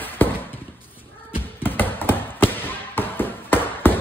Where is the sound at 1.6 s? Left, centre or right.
Left.